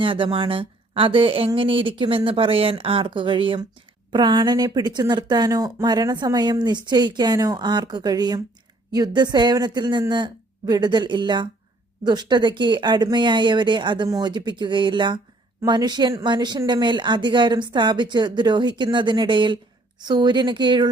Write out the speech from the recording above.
അജ്ഞാതമാണ്. അത് എങ്ങനെയിരിക്കുമെന്ന് പറയാൻ ആർക്കു കഴിയും? പ്രാണനെ പിടിച്ചു നിർത്താനോ മരണസമയം നിശ്ചയിക്കാനോ ആർക്കു കഴിയും? യുദ്ധസേവനത്തിൽ നിന്ന് വിടുതൽ ഇല്ല. ദുഷ്ടതയ്ക്ക് അടിമയായവരെ അത് മോചിപ്പിക്കുകയില്ല. മനുഷ്യൻ മനുഷ്യന്റെ മേൽ അധികാരം സ്ഥാപിച്ച് ദ്രോഹിക്കുന്നതിനിടയിൽ സൂര്യന് കീഴുള്ള